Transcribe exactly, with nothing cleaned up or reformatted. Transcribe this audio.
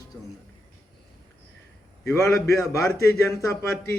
ఉన్నారు. ఇవాళ భారతీయ జనతా పార్టీ.